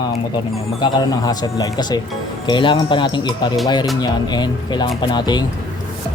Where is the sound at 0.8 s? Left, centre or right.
Centre.